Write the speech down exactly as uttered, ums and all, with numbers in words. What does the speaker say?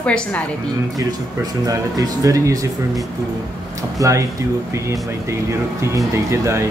Personality. Mm, theories of personality. It's very easy for me to apply T O P in my daily routine, daily life.